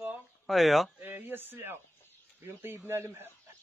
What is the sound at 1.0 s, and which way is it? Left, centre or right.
Speech, right.